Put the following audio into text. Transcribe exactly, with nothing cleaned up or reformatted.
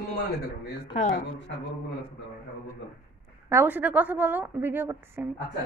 মানে নিতে পারবো। হ্যাঁ। সাগর সাগর ম্যানেজ করতে পারবো, সাগর বুঝলাম। বাবুর সাথে কথা বলো, ভিডিও করতেছি আমি। আচ্ছা।